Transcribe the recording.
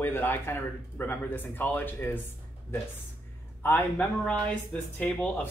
Way that I kind of remember this in college is this. I memorized this table of